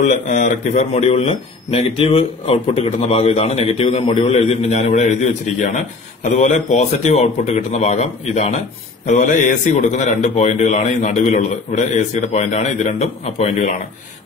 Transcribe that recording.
Rectifier മൊഡ്യൂളിന് negative output കിട്ടുന്ന ഭാഗം ഇതാണ്. നെഗറ്റീവ് മൊഡ്യൂളിൽ എഴുതിയിട്ടുണ്ട്, ഞാനിവിടെ എഴുതി വെച്ചിരിക്കുകയാണ്. അതുപോലെ പോസിറ്റീവ് ഔട്ട്പുട്ട് കിട്ടുന്ന ഭാഗം ഇതാണ്. അതുപോലെ AC കൊടുക്കുന്ന രണ്ട് പോയിന്റുകളാണ് ഈ നടുവിലുള്ളത്. ഇവിടെ AC-യുടെ പോയിന്റാണ്, ഇത് രണ്ടും ആ പോയിന്റുകളാണ്.